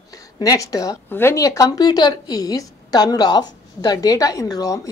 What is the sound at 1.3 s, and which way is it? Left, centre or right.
A woman's voice, left.